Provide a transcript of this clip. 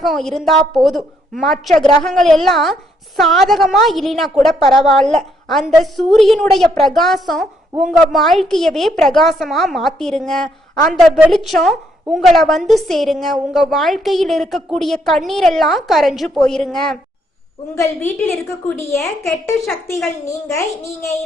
இருந்தா போதும். மற்ற கிரகங்கள் எல்லாம் சாதகமா இல்லைனா கூட பரவாயில்ல, அந்த சூரியனுடைய பிரகாசம் உங்க வாழ்க்கையவே பிரகாசமா மாத்திருங்க. அந்த வெளிச்சம் உங்களை வந்து சேருங்க. உங்க வாழ்க்கையில் இருக்கக்கூடிய கண்ணீரெல்லாம் கரைஞ்சு போயிருங்க. உங்கள் வீட்டில் இருக்கக்கூடிய கெட்ட சக்திகள் நீங்க.